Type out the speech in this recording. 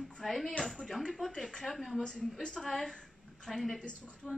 Freue mich auf gute Angebote. Ich habe gehört, wir haben was in Österreich, kleine nette Strukturen.